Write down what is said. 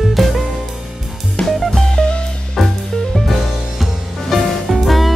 (no speech)